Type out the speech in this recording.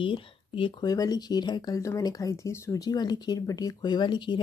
ये खोए वाली खीर है। कल तो मैंने खाई थी सूजी वाली खीर, बट ये खोए वाली खीर है।